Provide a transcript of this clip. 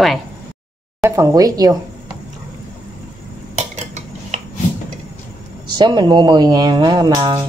Các bạn, cái phần huyết vô. Sớm mình mua 10.000 mà.